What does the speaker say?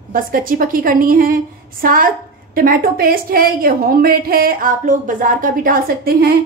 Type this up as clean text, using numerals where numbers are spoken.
बस कच्ची पक्की करनी है। साथ टमाटो पेस्ट है, ये होममेड है, आप लोग बाजार का भी डाल सकते हैं।